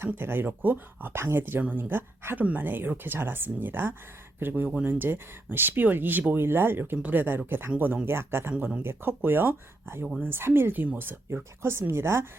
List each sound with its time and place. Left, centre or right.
0.0 s speech: right
2.4 s speech: right
6.3 s speech: right
8.0 s speech: right
11.6 s speech: right